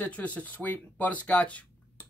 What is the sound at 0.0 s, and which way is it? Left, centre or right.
Speech, left.